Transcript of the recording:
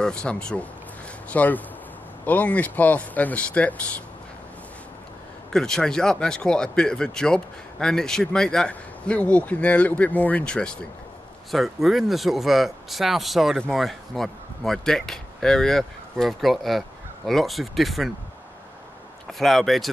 Of some sort. So along this path and the steps, going to change it up. That's quite a bit of a job, and it should make that little walk in there a little bit more interesting. So we're in the sort of south side of my deck area where I've got lots of different flower beds.